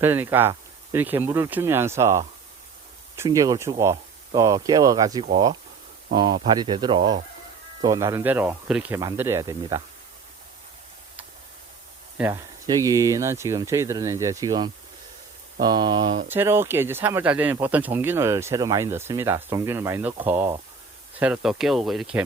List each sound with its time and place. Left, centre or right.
0.0 s speech: centre
12.1 s speech: centre